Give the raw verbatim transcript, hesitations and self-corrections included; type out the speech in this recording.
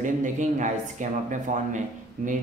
हम देखेंगे गाइस कि हम अपने फ़ोन में।